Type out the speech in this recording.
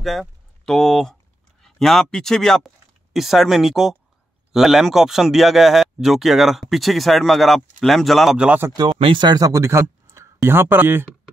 है। तो यहाँ पीछे भी आप इस साइड में निको लैम्प का ऑप्शन दिया गया है, जो कि अगर पीछे की साइड में अगर आप लैम्प जला सकते हो। मैं इस साइड से आपको दिखा, यहाँ पर ये।